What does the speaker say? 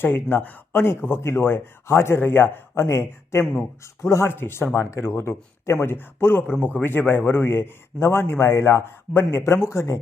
સહિતના અનેક વકીલોએ હાજર રહ્યા અને તેમનું ફુલહારથી સન્માન કર્યું હતું. તેમજ પૂર્વ પ્રમુખ વિજયભાઈ વરુએ નવા નિમાયેલા બંને પ્રમુખને.